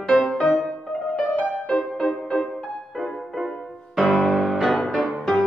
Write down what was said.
(no speech)